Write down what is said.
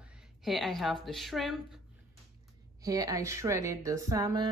Here I have the shrimp. Here I shredded the salmon.